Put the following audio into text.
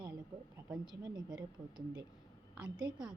ప్రపంచమే నివ్వెరపోతుంది. అంతేకాదు.